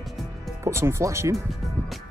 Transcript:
Put some flashing.